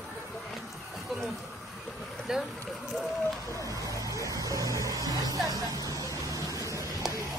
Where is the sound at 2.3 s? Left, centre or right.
Centre.